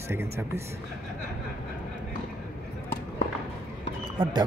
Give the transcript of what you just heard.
Second service और।